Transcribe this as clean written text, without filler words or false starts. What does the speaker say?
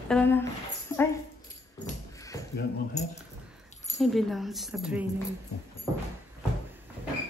Tara na. Ay. You want one hat? Maybe no, it's not raining.